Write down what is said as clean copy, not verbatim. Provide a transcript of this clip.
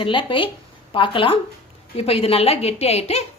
போய் பார்க்கலாம். இப்போ இது நல்லா கெட்டி ஆகிட்டு.